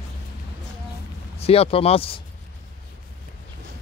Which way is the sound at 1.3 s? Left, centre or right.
Left.